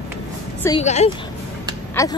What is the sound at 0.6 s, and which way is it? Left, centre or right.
Speech, centre.